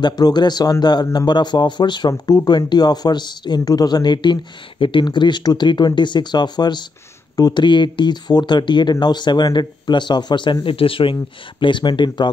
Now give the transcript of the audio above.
The progress on the number of offers from 220 offers in 2018, it increased to 326 offers, to 380, 438, and now 700 plus offers, and it is showing placement in progress.